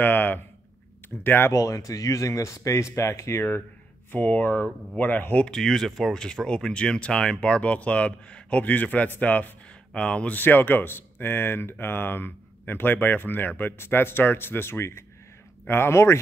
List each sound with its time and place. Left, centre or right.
0.0 s a man's voice: left
1.5 s speech: left
4.1 s speech: left
5.5 s speech: centre
10.3 s speech: left